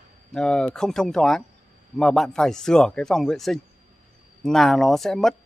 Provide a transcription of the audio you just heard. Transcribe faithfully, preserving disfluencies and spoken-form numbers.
uh, không thông thoáng mà bạn phải sửa cái phòng vệ sinh là nó sẽ mất.